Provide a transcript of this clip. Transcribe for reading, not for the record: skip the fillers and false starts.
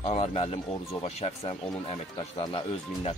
Anar müəllim Orucova şəxsən onun əməkdaşlarına öz minnətdarlığımızı.